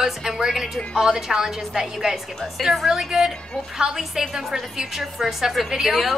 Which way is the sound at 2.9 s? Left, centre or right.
Centre.